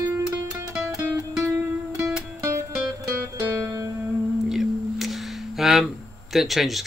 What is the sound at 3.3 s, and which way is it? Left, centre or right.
Music, right.